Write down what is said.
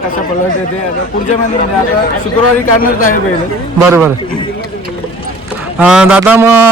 कशा पलट येते आता पुढच्या महिन्यात, म्हणजे आता शुक्रवारी काढणारच आहे बैल. बरोबर. दादा, मग.